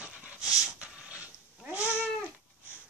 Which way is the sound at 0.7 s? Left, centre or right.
Centre.